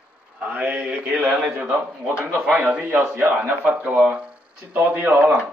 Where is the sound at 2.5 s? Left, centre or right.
Right.